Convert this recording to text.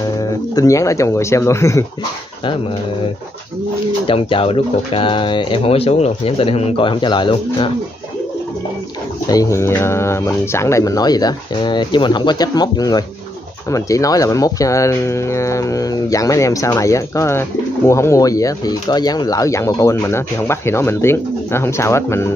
Tin nhắn đó cho mọi người xem luôn. Đó mà trông chờ rốt cuộc em không có xuống luôn, nhắn tin em không coi, không trả lời luôn đó. Đây thì mình sẵn đây mình nói gì đó, chứ mình không có trách móc mọi người. Mình chỉ nói là mai mốt dặn mấy anh em sau này á, có mua không mua gì á thì có dám lỡ dặn bồ câu bên mình á thì không bắt thì nói mình tiếng đó, không sao hết mình.